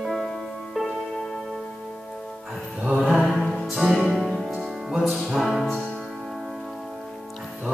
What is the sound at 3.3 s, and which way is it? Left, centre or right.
Music, centre.